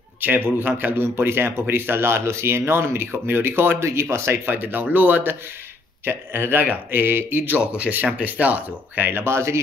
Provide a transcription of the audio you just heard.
Ci è voluto anche a lui un po' di tempo per installarlo, sì e no, non me lo ricordo, gli passai il file del download. Cioè, raga, il gioco c'è sempre stato, ok? La base di